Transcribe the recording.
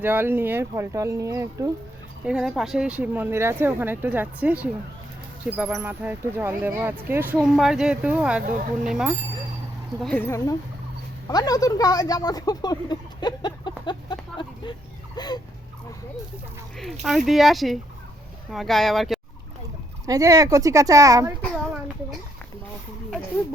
জল নিয়ে ফল টল নিয়ে একটু এখানে পাশেই শিব মন্দির আছে, ওখানে একটু যাচ্ছি। শিব বাবার মাথায় একটু জল দেবো আজকে সোমবার যেহেতু আর দোল পূর্ণিমা, তাই জন্য আবার নতুন জামা কাপড় আমি দিয়ে আসি। আমার গায়ে আবার এই যে কচি কাঁচা।